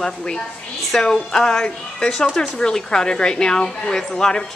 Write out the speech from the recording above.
Lovely. So the shelter's really crowded right now with a lot of